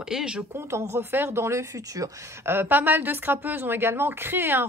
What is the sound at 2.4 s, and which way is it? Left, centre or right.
Speech, right.